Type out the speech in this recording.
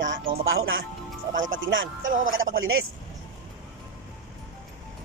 O, mabaho na. So, pangit pagtingnan. So, maganda pag malinis.